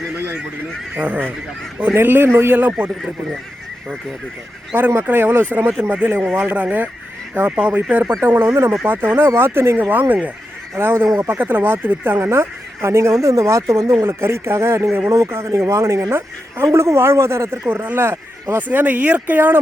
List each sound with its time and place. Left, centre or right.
0.9 s speech: centre
4.7 s speech: right
17.7 s speech: right